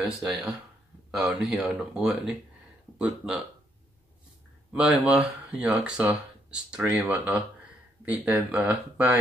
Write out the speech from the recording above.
Ja tää on hieno puhelin, mutta mä en vaan jaksa striimata pitempään. Mä